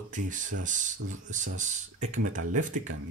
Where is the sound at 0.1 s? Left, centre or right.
Right.